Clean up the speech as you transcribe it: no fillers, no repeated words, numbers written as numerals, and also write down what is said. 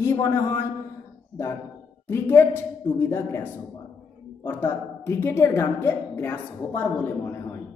কি মনে হয়? The cricket to be the grasshopper, অর্থাৎ ক্রিকেটের গানকে গ্রাস হোপার বলে মনে হয়।